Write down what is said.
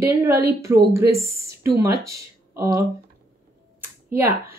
Didn't really progress too much. Yeah.